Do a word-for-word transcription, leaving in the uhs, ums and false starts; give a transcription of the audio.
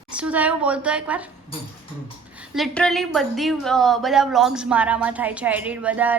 શું થયું? બોલતો એકવાર. લિટરલી બધી અ, બધા વ્લોગ્સ મારામાં થાય છે એડિટ બધા.